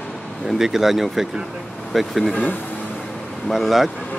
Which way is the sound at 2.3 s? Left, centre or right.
Left.